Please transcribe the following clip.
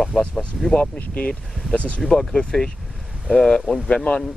Was, was überhaupt nicht geht. Das ist übergriffig. Und wenn man